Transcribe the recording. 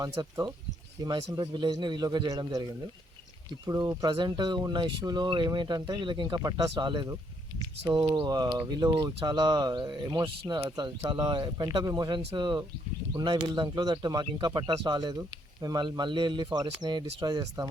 కాన్సెప్ట్తో ఈ మైసంపేట్ విలేజ్ని రీలొకేట్ చేయడం జరిగింది. ఇప్పుడు ప్రజెంట్ ఉన్న ఇష్యూలో ఏమేంటంటే వీళ్ళకి ఇంకా పట్టాస్ రాలేదు. సో వీళ్ళు చాలా ఎమోషనల్, చాలా పెంటప్ ఎమోషన్స్ ఉన్నాయి వీళ్ళ దాంట్లో, దట్ మాకు ఇంకా పట్టాస్ రాలేదు, మేము మళ్ళీ వెళ్ళి ఫారెస్ట్ని డిస్ట్రాయ్ చేస్తాము.